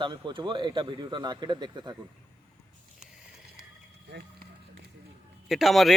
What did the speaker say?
আমি পৌঁছবো। এটা ভিডিওটা না কেটে দেখতে থাকুন। এটা আমার।